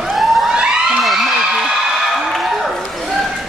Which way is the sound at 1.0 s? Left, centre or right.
Centre.